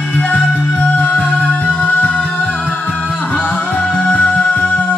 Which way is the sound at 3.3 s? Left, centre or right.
Left.